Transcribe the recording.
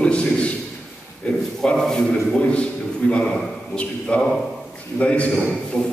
Adolescência. 4 dias depois, eu fui lá no hospital, e daí, senhor, estou